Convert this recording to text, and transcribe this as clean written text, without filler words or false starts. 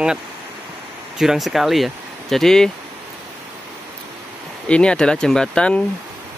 Jurang sekali ya. Jadi ini adalah jembatan.